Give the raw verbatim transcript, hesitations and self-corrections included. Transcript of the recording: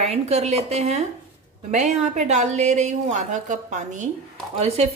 Grind कर लेते हैं। तो मैं यहाँ पे डाल ले रही हूँ आधा कप पानी और इसे।